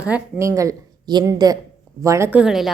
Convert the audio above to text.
நீங்கள் எந்த வழக்குகளில்.